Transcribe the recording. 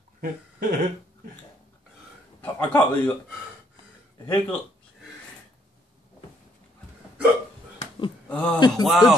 I caught the hiccups. Oh, wow.